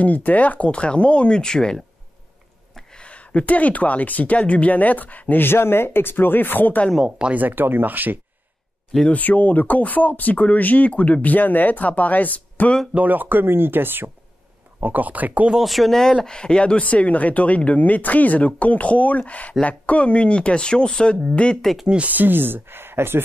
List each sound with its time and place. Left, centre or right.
0.0 s speech: left
0.7 s speech: left
2.9 s speech: left
5.4 s speech: left
7.1 s speech: right
7.3 s speech: right
9.1 s speech: left
12.9 s speech: right
14.8 s speech: right
15.6 s speech: centre
15.9 s speech: centre
21.5 s speech: centre
22.0 s speech: right